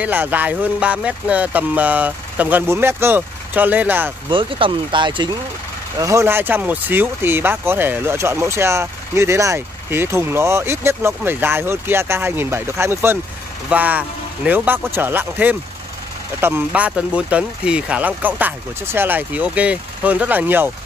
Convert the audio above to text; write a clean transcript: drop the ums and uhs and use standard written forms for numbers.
Là dài hơn 3 mét, tầm gần 4 mét cơ. Cho nên là với cái tầm tài chính hơn 200 một xíu thì bác có thể lựa chọn mẫu xe như thế này. Thì thùng nó ít nhất nó cũng phải dài hơn Kia K2700 được 20 phân. Và nếu bác có chở nặng thêm tầm 3 tấn 4 tấn thì khả năng cõng tải của chiếc xe này thì ok hơn rất là nhiều.